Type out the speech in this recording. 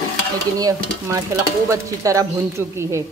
लेकिन ये माशाल्लाह खूब अच्छी तरह भुन चुकी है।